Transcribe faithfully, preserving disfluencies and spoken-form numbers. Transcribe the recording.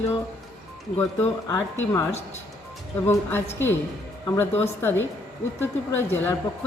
গত আটই মার্চ এবং আজকে আমরা দশ তারিখ উত্তর ত্রিপুরা জেলার পক্ষ।